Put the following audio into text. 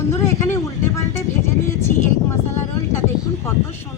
বন্ধুরা, এখানে উল্টে পাল্টে ভেজে নিয়েছি এগ মশলা রোলটা। দেখুন কত সুন্দর।